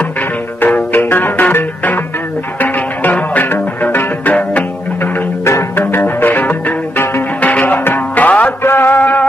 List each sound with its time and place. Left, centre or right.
0.9 s music: left
5.4 s music: left
6.0 s music: left
8.6 s a sound: left